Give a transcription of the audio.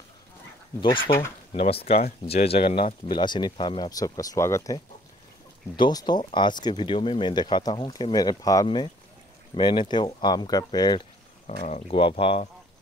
दोस्तों नमस्कार, जय जगन्नाथ। बिलासिनी फार्म में आप सबका स्वागत है। दोस्तों आज के वीडियो में मैं दिखाता हूं कि मेरे फार्म में मैंने तो आम का पेड़, गुआवा,